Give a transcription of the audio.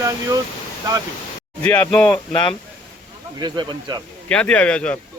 News, Tapi. જી, આપનું નામ? વિનેશભાઈ પંચાલ. ક્યાંથી આવ્યા છો આપ?